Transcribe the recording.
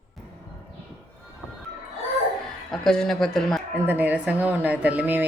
మొక్కజొన్న పొత్తులు ఎంత నీరసంగా ఉన్నాయి తల్లి. మేము.